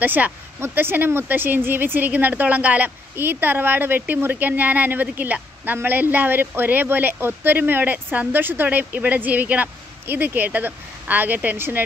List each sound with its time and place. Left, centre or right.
0.0 s a woman's voice: right